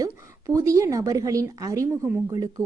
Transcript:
புதிய நபர்களின் அறிமுகம் உங்களுக்கு.